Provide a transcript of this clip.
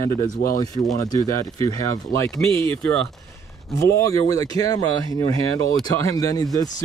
As well, if you want to do that. If you have, like me, if you're a vlogger with a camera in your hand all the time, then this